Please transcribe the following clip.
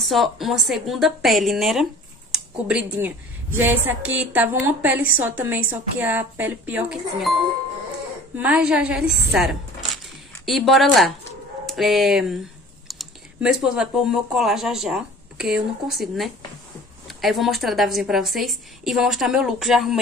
Só uma segunda pele, né? Era cobridinha. Já esse aqui tava uma pele só também, só que a pele pior que tinha. Mas já já ele sara. E bora lá. Meu esposo vai pôr o meu colar já já, porque eu não consigo, né? Aí eu vou mostrar o Davizinho pra vocês e vou mostrar meu look. Já arrumei.